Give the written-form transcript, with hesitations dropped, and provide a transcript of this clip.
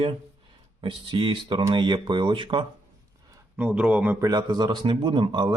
Ось з цієї сторони є пилочка. Ну, дрова ми пиляти зараз не будемо, але.